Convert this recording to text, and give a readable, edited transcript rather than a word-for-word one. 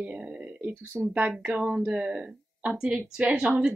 Et tout son background intellectuel, j'ai envie.